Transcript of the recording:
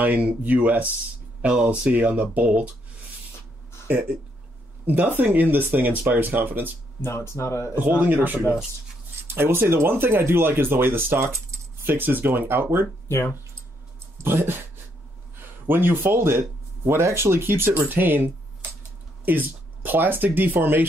9 US LLC on the bolt. Nothing in this thing inspires confidence. No, it's not a... Holding it or shooting. I will say the one thing I do like is the way the stock fixes going outward. Yeah. But when you fold it, what actually keeps it retained is plastic deformation.